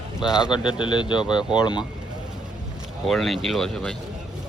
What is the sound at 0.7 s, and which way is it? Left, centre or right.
Speech, centre.